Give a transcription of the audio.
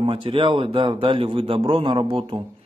Материалы, да, дали вы добро на работу.